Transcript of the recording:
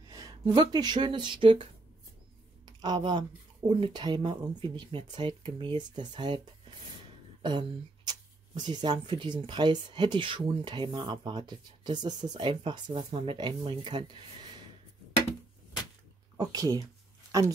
Ein wirklich schönes Stück, aber ohne Timer irgendwie nicht mehr zeitgemäß. Deshalb muss ich sagen, für diesen Preis hätte ich schon einen Timer erwartet. Das ist das Einfachste, was man mit einbringen kann. Okay.